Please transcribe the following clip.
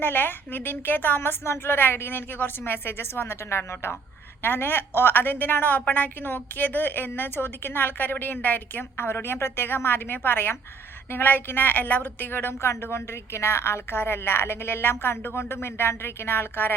ഇന്നലെ Nitin K Thomas എന്ന് പറഞ്ഞിട്ടുള്ള ഒരു ഐഡിയിൽ നിന്ന് എനിക്ക് കുറച്ച് മെസ്സേജസ് വന്നിട്ടുണ്ടായിരുന്നു കേട്ടോ. ഞാൻ അതെന്തിനാണ് ഓപ്പൺ ആക്കി നോക്കിയത് എന്ന് ചോദിക്കുന്ന ആൾക്കാർ ഇവിടെ ഉണ്ടായിരിക്കും. അവരോട് ഞാൻ പ്രത്യേകം ആദ്യമേ പറയാം, നിങ്ങൾ അയക്കുന്ന എല്ലാ വൃത്തികേടും കണ്ടുകൊണ്ടിരിക്കുന്ന ആൾക്കാരല്ല, അല്ലെങ്കിൽ എല്ലാം കണ്ടുകൊണ്ടും മിണ്ടാണ്ടിരിക്കുന്ന ആൾക്കാരല്ല.